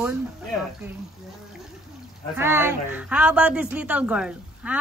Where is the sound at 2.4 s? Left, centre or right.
Centre.